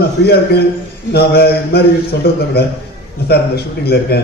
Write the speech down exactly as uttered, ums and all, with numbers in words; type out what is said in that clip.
நான் ஃப்ரீயாக இருக்கேன், நான் வே- இது மாதிரி சொல்கிறத விட, சார் இந்த ஷூட்டிங்கில் இருக்கேன்.